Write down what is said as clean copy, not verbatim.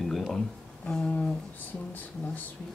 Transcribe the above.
Been going on? Since last week.